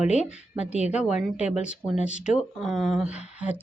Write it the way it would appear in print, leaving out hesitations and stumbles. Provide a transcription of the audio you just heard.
ಮತ್ತು ಈಗ 1 ಟೇಬಲ್ ಸ್ಪೂನಷ್ಟು.